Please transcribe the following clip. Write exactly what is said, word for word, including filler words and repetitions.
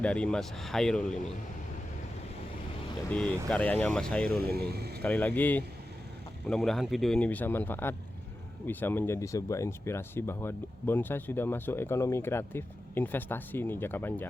Dari Mas Hairul ini. Jadi karyanya Mas Hairul ini. Sekali lagi, mudah-mudahan video ini bisa manfaat, bisa menjadi sebuah inspirasi bahwa bonsai sudah masuk ekonomi kreatif, investasi ini jangka panjang.